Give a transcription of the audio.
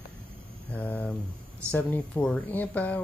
74 amp hour.